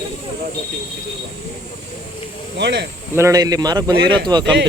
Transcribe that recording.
ಆಮೇಲೆ ಅಣ್ಣ, ಇಲ್ಲಿ ಮಾರಕ್ಕೆ ಬಂದಿದ್ದೀರಾ ಅಥವಾ?